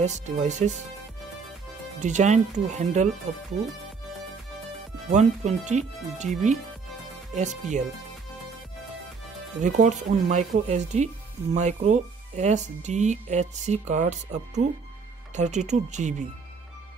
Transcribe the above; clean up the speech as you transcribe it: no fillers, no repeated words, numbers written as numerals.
Devices designed to handle up to 120 dB SPL. Records on micro SD, micro SDHC cards up to 32 GB.